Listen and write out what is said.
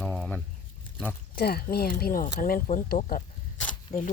หน่อมัน เนาะ จ้ะ แม่นพี่น้อง คันแม่นฝนตกก็ได้